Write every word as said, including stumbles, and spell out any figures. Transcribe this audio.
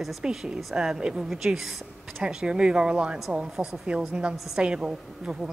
As a species. Um, it will reduce, potentially remove our reliance on fossil fuels and unsustainable forms.